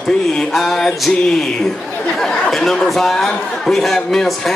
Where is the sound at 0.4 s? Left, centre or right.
Centre.